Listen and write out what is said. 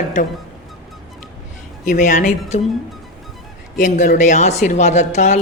இவை அனைத்தும் எங்களுடைய ஆசீர்வாதத்தால்.